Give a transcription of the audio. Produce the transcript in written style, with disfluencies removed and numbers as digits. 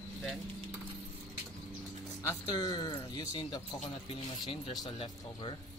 Then, after using the coconut peeling machine, there's a leftover.